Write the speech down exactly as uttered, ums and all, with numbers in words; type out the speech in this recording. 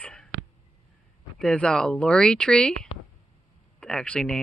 There's our Lori tree. It's actually named.